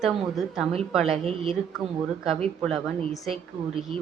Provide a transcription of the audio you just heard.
புத்தமுது தமிழ்ப்பலகை இருக்குமொரு கவிப்புலவன் இசைக்கு உருகி.